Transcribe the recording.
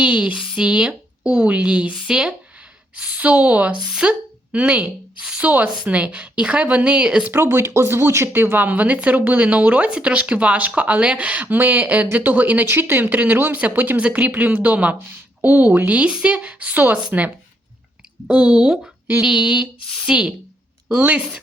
Лісі, у лісі, сосни, сосни. І хай вони спробують озвучити вам. Вони це робили на уроці, трошки важко, але ми для того і начитуємо, тренуємося, потім закріплюємо вдома. У лісі сосни. У лісі. Лис.